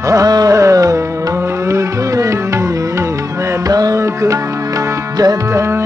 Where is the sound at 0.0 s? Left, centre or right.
Right.